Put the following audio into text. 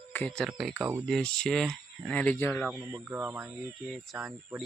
ખેતર કંઈક આવું દેશ છે અને રિઝલ્ટ આપણું બગડવા માંગ્યું છે. સાંજ પડી.